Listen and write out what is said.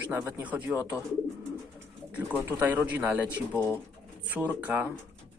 Już nawet nie chodzi o to, tylko tutaj rodzina leci, bo córka.